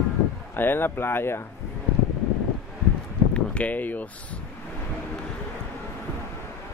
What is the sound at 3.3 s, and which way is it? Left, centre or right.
Speech, centre.